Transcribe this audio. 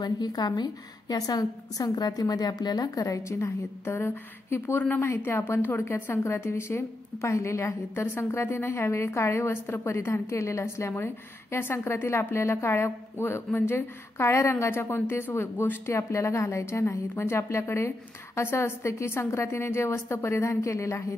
पण ही कामे या संक्रांतीमध्ये आपल्याला करायची नाहीत. तर ही पूर्ण माहिती आपण थोडक्यात संक्रांतीविषयी पाहिलेली आहे. तर संक्रांतीनं ह्यावेळी काळे वस्त्र परिधान केलेलं असल्यामुळे या संक्रांतीला आपल्याला काळ्या रंगाच्या कोणतीच गोष्टी आपल्याला घालायच्या नाहीत. म्हणजे आपल्याकडे असं असतं की संक्रांतीने जे वस्त्र परिधान केलेलं आहे.